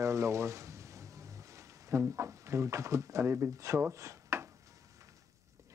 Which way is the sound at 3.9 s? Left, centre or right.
Right.